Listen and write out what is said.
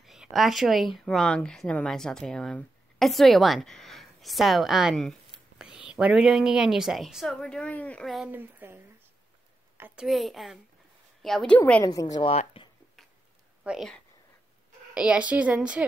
Actually, wrong. Never mind, it's not 3 a.m. It's 3:01. So, what are we doing again, you say? So we're doing random things at 3 a.m. Yeah, we do random things a lot. Wait. Yeah, she's in too.